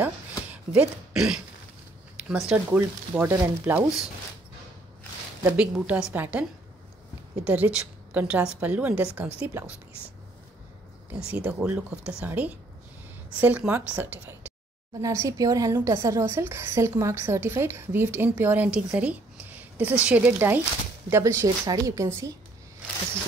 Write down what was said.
With mustard gold border and blouse, the big buttas pattern with the rich contrast pallu, and this comes the blouse piece. You can see the whole look of the sari. Silk marked certified. Banarsi pure handloom tussar raw silk, silk marked certified, weaved in pure antique zari. This is shaded dye, double shade sari. You can see this is